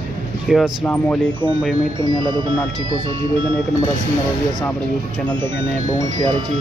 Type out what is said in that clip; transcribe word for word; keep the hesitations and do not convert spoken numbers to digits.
जी अस्सलाम वालेकुम भाई, उम्मीद करें अल्लाह दे हुक्म नाल ठीक हो। सो जी भाईजान, एक नंबर असल नरोज़ी असां अपने यूट्यूब चैनल ते कहने बहुत प्यारी चीज़।